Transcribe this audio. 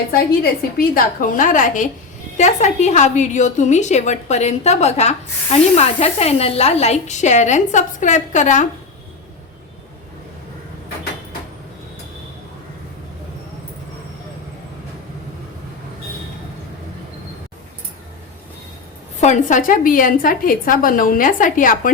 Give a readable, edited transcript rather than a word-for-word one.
ही recipe दाखवणार आहे. त्यासाठी हा व्हिडिओ तुम्ही शेवटपर्यंत बघा आणि माझ्या चॅनलला like, share and subscribe करा. फणसाच्या बियांचा ठेचा बनवण्यासाठी आपण